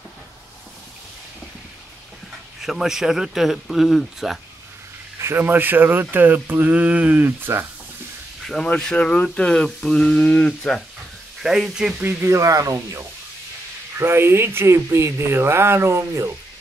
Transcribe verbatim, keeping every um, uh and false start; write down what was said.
Și mă sărută pâța, și mă sărută pâța, și mă sărută pâța. Și aici e pidilanul meu, și aici e pidilanul meu.